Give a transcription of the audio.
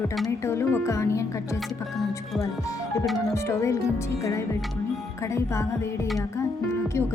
టమాటోలు, ఒక onion cut చేసి పక్కన ఉంచుకోవాలి. ఇప్పుడు మనం స్టవ్ వెలిగించి కడాయి పెట్టుకొని, కడాయి బాగా వేడయ్యాక ఇందులోకి ఒక